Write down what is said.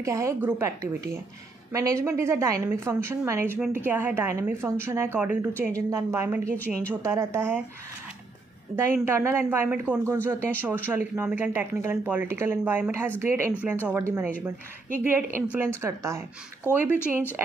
क्या है? Group activity है। Management is a dynamic function. Management क्या है? डायनामिक फंक्शन है। According to change in the environment ये चेंज होता रहता है। The internal environment कौन कौन से होते हैं? Social, economical, technical and political environment has great influence over the management. ये ग्रेट इन्फ्लुएंस करता है। कोई भी चेंज।